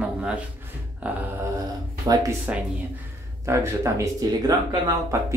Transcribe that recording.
Наш в описании. Также там есть телеграм-канал, подписывайтесь.